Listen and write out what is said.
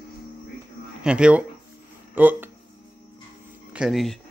Come here, people. Look. Kenny.